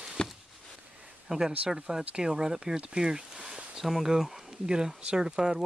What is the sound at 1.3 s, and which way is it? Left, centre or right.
Speech, centre.